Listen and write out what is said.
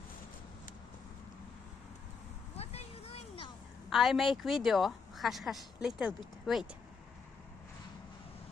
What are you doing now? I make video. Hush, hush, little bit. Wait.